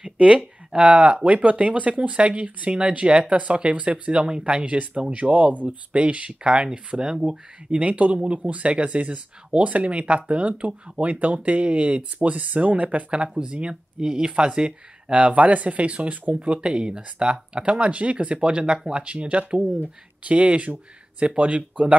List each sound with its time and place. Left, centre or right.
0.2 s a sound: right
0.7 s speech: right; by 7.7 s centre
7.7 s speech: right